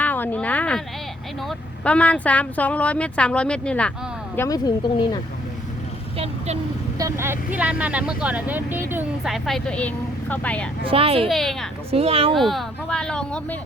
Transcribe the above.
อันนี้นะ บ้านไอ้โน้ต ประมาณ200 เมตร300 เมตรนี่แหละ อ๋อ ยังไม่ถึงตรงนี้นะ จนไอ้ที่ร้านมันอ่ะเมื่อก่อนอ่ะได้ดึงสายไฟตัวเองเข้าไปอ่ะ ใช่ ซื้อเองอ่ะ ซื้อเอา เออเพราะว่ารองบไม่